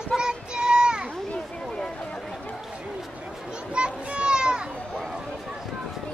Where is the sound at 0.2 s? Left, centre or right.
Centre.